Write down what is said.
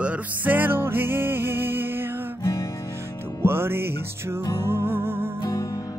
But I've settled here to what is true.